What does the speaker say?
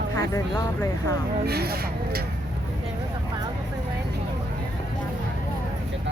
พาเดินรอบเลยค่ะ